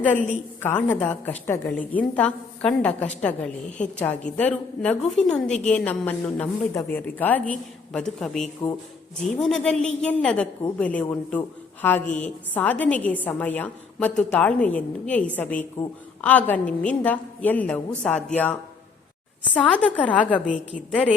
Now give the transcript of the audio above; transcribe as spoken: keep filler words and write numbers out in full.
ದಲ್ಲಿ ಕಾಣದ ಕಷ್ಟಗಳಿಗಿಂತ ಕಂಡ ಕಷ್ಟಗಳೇ ಹೆಚ್ಚಾಗಿದ್ದರೂ ನಗುವಿನೊಂದಿಗೆ ನಮ್ಮನ್ನು ನಂಬಿದವರಿಗಾಗಿ ಬದುಕಬೇಕು. ಜೀವನದಲ್ಲಿ ಎಲ್ಲದಕ್ಕೂ ಬೆಲೆ ಉಂಟು. ಹಾಗೆಯೇ ಸಾಧನೆಗೆ ಸಮಯ ಮತ್ತು ತಾಳ್ಮೆಯನ್ನು ವ್ಯಯಿಸಬೇಕು. ಆಗ ನಿಮ್ಮಿಂದ ಎಲ್ಲವೂ ಸಾಧ್ಯ. ಸಾಧಕರಾಗಬೇಕಿದ್ದರೆ.